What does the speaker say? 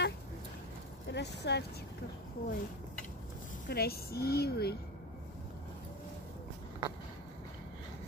Красавчик какой. Красивый.